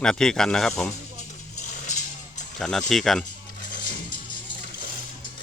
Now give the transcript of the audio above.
หน้าที่กันนะครับผม จัดหน้าที่กัน